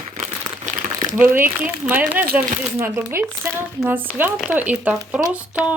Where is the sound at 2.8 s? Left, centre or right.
Right.